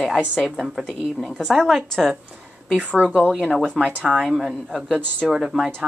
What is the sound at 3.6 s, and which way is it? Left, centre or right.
Speech, centre.